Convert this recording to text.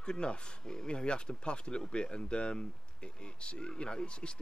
Good enough. We huffed and puffed a little bit, and it's you know it's.